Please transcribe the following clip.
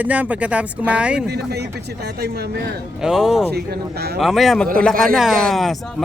Yan pagkatapos kumain. Hindi na maipit si tatay mamaya. Oo. Siga ng tao. Mamaya magtula ka na.